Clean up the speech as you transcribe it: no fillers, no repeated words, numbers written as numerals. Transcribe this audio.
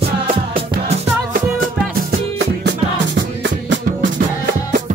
M ap di w mèsi.